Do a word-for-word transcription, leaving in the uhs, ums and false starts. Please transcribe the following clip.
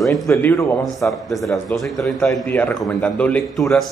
Evento del libro vamos a estar desde las doce y treinta del día recomendando lecturas.